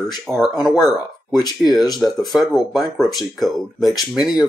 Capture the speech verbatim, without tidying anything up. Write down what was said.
Are unaware of, which is that the federal bankruptcy code makes many of